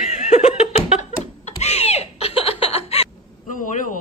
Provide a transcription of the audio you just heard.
너무 어려워.